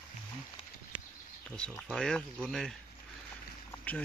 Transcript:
To są faje w górnej części.